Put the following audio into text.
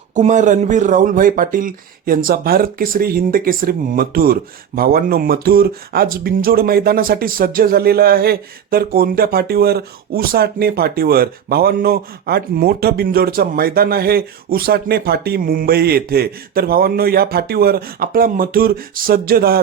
कुमार रणवीर राहुलभाई पाटील यांचा भारत केसरी हिंद केसरी मथुर. भावांनो, मथुर आज बिंजोड मैदानासाठी सज्ज झालेला आहे. तर कोणत्या फाटीवर? उसाटणे फाटीवर. भावांनो, आठ मोठं बिंजोडचं मैदान आहे, उसाटणे फाटी, मुंबई येथे. तर भावांनो, या फाटीवर आपला मथुर सज्ज.